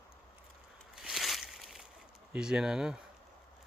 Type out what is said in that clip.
이제 나는.